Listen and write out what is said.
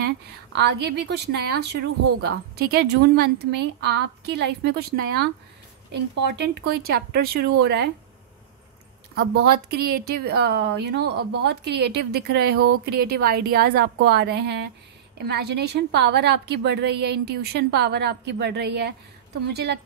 आगे भी कुछ नया शुरू होगा, ठीक है। जून मंथ में आपकी लाइफ में कुछ नया इम्पॉर्टेंट कोई चैप्टर शुरू हो रहा है। अब बहुत क्रिएटिव बहुत क्रिएटिव दिख रहे हो, क्रिएटिव आइडियाज़ आपको आ रहे हैं, इमेजिनेशन पावर आपकी बढ़ रही है, इंट्यूशन पावर आपकी बढ़ रही है। तो मुझे लगता